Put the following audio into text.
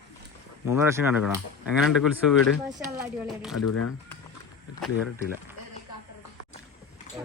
മൂന്ന് പ്രാവശ്യം കണ്ടിക്കണോ? എങ്ങനെയുണ്ട് കുൽസു വീട്? അടിപൊളിയാണ്. ക്ലിയർ കിട്ടിയില്ല.